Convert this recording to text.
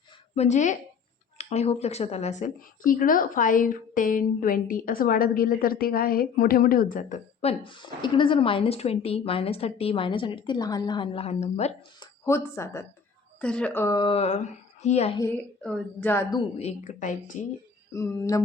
म्हणजे I hope लक्षात आलं असेल की इकडं 5, 10, 20 असं वाढत गेलं तर ते काय आहे, मोठे मोठे होत जातं. पण इकडं जर -20, -30, -100, ते लहान लहान लहान नंबर होत जातात. तर ही आहे जादू एक टाईपची.